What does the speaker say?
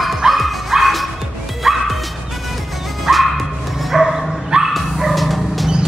(no speech)